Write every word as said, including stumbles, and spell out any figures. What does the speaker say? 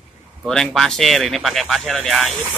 Goreng pasir, ini pakai pasir ya.